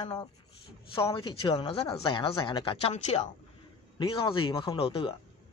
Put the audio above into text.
Nó so với thị trường nó rất là rẻ, nó rẻ được cả trăm triệu. Lý do gì mà không đầu tư ạ?